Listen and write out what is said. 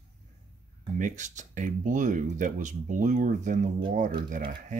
Mixed a blue that was bluer than the water that I